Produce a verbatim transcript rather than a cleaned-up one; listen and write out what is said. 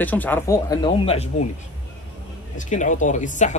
تعرفوا انهم ما عجبونيش، حيت كاين عطور يستحق.